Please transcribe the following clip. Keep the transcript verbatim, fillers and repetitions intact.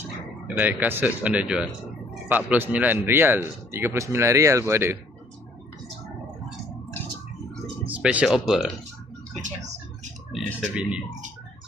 Kedai kasut pun ada jual. empat puluh sembilan rial, tiga puluh sembilan rial pun ada. Special offer. Ni souvenir.